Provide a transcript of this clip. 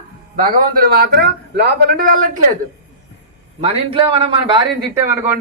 భగవంతుడు మాత్రం లోపల నుండి వెళ్ళట్లేదు. మన ఇంట్లో మనం మన భార్యని తిట్టామనుకోండి.